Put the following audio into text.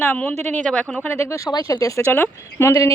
না, মন্দিরে নিয়ে যাবো এখন, ওখানে দেখবে সবাই খেলতে এসছে। চলো মন্দিরে।